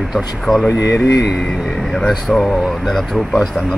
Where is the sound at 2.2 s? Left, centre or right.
Centre.